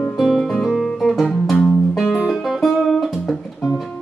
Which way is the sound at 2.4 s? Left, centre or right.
Centre.